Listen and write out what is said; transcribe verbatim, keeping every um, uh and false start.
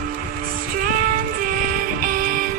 Stranded in.